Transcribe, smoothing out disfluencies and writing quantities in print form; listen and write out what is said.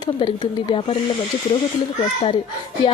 పెరుగుతుంది. వ్యాపారంలో మంచి పురోగతులకు వస్తారు.